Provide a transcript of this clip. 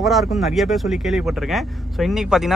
ஓவராக இருக்கும்னு நிறைய பேர் சொல்லி கேள்விப்பட்டிருக்கேன். ஸோ இன்றைக்கி பார்த்தீங்கன்னா